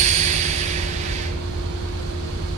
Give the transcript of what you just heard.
(no speech)